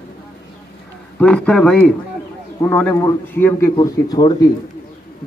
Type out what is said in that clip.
तो इस तरह भाई उन्होंने सीएम की कुर्सी छोड़ दी।